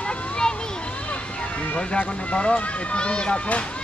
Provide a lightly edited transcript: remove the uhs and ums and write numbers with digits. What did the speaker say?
ধরে এখন ধরো, এই পিছন দিকে আসো।